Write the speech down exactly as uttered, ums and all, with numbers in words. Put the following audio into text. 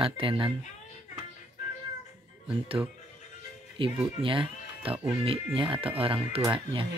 Tenan untuk ibunya atau uminya atau orang tuanya.